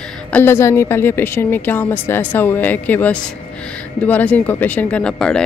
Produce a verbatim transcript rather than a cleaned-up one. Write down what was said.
अल्लाह जाने पहले ऑपरेशन में क्या मसला ऐसा हुआ है कि बस दोबारा से इनको ऑपरेशन करना पड़ा है।